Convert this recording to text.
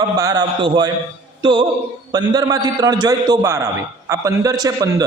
12 આવતો હોય તો 15માંથી 3 જોઈએ તો 12 આવે. આ 15 છે, 15.